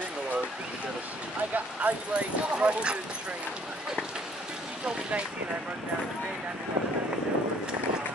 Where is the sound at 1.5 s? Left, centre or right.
Right.